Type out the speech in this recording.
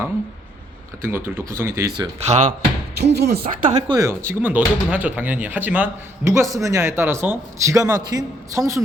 같은 것들도 구성이 돼 있어요. 다 청소는 싹 다 할 거예요. 지금은 너저분하죠, 당연히. 하지만 누가 쓰느냐에 따라서 기가 막힌 성수.